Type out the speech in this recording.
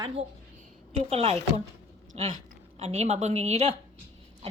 านหก อยู่กันหลายคน อ่ะ อันนี้มาเบิ่งอย่างนี้เด้อ